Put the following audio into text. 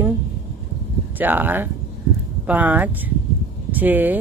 4 5 6।